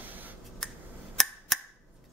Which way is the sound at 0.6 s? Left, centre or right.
Centre.